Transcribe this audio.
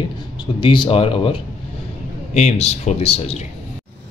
So these are our aims for this surgery.